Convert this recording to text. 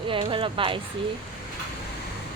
เอื้อยเพิ่นระบายสี